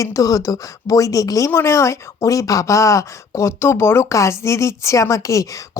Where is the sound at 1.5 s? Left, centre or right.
Left.